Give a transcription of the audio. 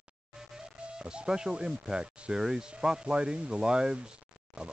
A special impact series spotlighting the lives of